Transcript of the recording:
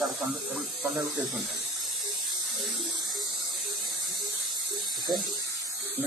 కళ్ళ తెలుసుంటాను. ఓకే.